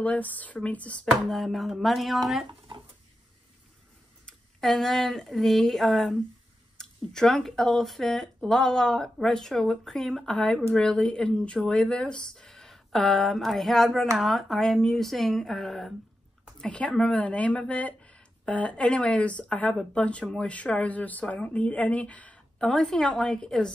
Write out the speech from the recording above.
For me to spend that amount of money on it. And then the Drunk Elephant Lala Retro Whipped Cream. I really enjoy this. I had run out. I am using, I can't remember the name of it, but anyways, I have a bunch of moisturizers, so I don't need any. The only thing I don't like is